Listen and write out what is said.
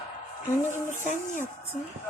Anne, bunu sen mi yaptın?